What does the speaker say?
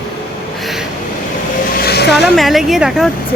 চলো ম্যালে গিয়ে দেখা হচ্ছে।